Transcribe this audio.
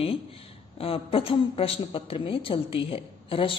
प्रथम प्रश्न पत्र में चलती है।